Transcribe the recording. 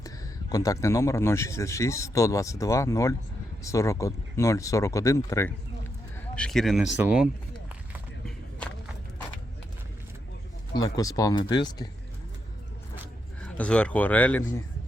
Контактний номер 066 122 0 41 041 3. Шкіряний салон. Легкосплавні диски. Зверху релінги.